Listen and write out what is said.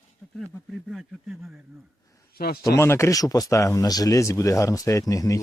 Та треба прибрати оте, напевно. Щас, То ми на кришу поставимо, на железі буде гарно стояти, не гнить.